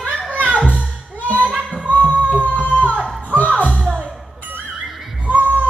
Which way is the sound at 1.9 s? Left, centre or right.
Left.